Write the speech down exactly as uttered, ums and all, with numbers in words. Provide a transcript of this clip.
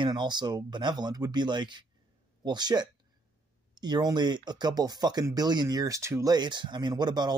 And also benevolent, would be like, well, shit, you're only a couple fucking billion years too late. I mean, what about all